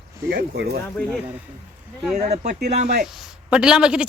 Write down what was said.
ते जरा पट्टी लांब आहे. पट्टी लांब आहे किती?